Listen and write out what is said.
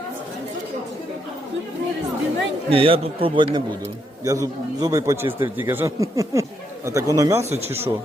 Тут прорізь біленька. Ні, я пробувати не буду. Я зуби почистив тільки що. А так воно м'ясо чи що?